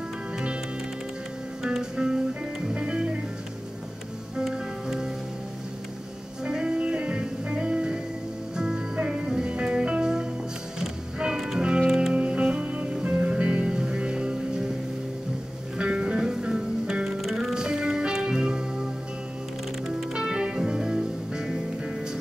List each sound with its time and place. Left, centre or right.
1.6 s music: centre
4.4 s music: centre
6.4 s music: centre
15.8 s music: centre
20.2 s music: centre